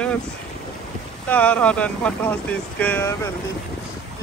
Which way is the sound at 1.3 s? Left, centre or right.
Centre.